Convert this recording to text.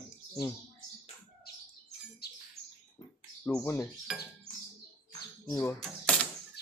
ลูกมันนี่ นี่บ่